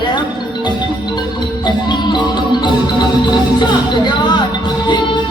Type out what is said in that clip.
แล้ว สุดยอด